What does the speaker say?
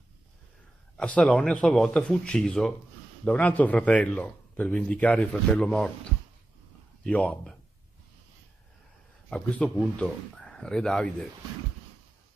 Assalonne a sua volta fu ucciso da un altro fratello per vendicare il fratello morto, Joab. A questo punto re Davide